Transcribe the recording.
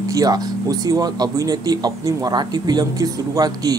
किया। उसी वक्त अभिनेत्री अपनी मराठी फिल्म की शुरुआत की।